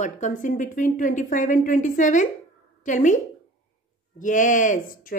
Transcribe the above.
What comes in between 25 and 27? Tell me. Yes,